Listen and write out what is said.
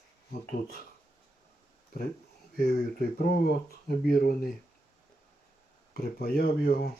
Отут вивів той провод обірваний, припаяв його.